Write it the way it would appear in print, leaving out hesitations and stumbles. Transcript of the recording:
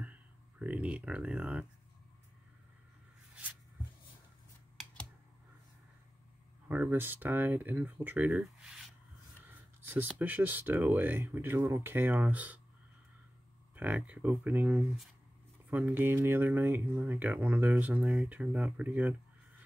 Pretty neat, are they not? Harvestide Infiltrator. Suspicious Stowaway. We did a little chaos pack opening fun game the other night, and then I got one of those in there. It turned out pretty good.